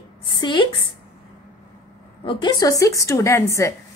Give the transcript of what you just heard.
6. Okay, so 6 students.